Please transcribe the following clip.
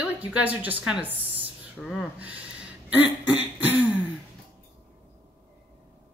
Like you guys are just kind of...